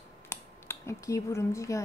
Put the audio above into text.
이렇게 입을 움직여야.